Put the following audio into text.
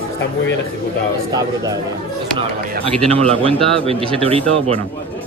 Está muy bien ejecutado. Está brutal, tío. Es una barbaridad. Aquí tenemos la cuenta, 27 euritos, bueno.